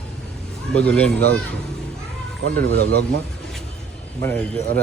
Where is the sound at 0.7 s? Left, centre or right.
Centre.